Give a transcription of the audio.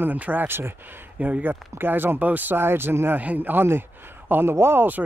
Of them tracks, you know, you got guys on both sides, and on the walls are